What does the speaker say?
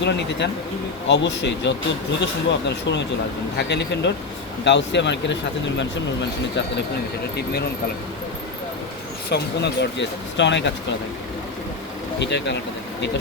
নিতে চান অবশ্যই যত দ্রুত সম্ভব আপনারা শোরুমে চলে আসবেন। ঢাকা এলিফেন্ট রোড, গাউসিয়া মার্কেটের সাথে নূর ম্যানশন, নূর ম্যানশনের চারতলায় 15। এটা deep maroon colour, সম্পূর্ণ গর্জিয়াস, স্টোনে কাজ করা থাকে। এটার কালারটা দেখেন, এটা।